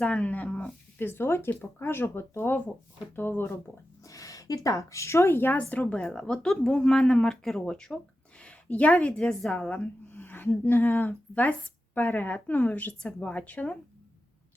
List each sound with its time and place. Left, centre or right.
0.0 s a woman's voice: left
0.9 s speech: left
4.0 s a woman's voice: left
5.5 s a woman's voice: left
6.0 s a woman's voice: centre
9.6 s a woman's voice: left